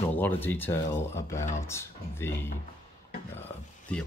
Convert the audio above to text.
A lot of detail about the